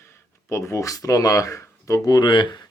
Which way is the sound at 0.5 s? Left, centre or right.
Left.